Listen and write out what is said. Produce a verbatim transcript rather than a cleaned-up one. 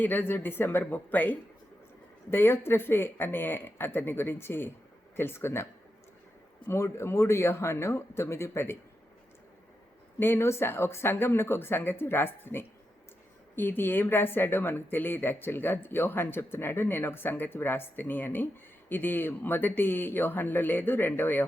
ఈరోజు డిసెంబర్ ముప్పై. దయోత్రెఫే అనే అతని గురించి తెలుసుకుందాం. మూడు మూడు యోహాను తొమ్మిది పది. నేను స- ఒక సంఘంనకు ఒక సంగతి వ్రాస్తిని. ఇది ఏం రాశాడో మనకు తెలియదు యాక్చువల్గా. యోహాన్ చెప్తున్నాడు, నేను ఒక సంగతి వ్రాస్తిని అని. ఇది మొదటి యోహాన్లో లేదు, రెండవ.